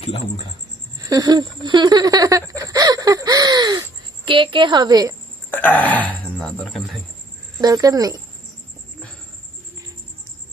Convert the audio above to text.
खिलाऊंगा। কে কে হবে? না, দরকার নেই। দরকার নেই।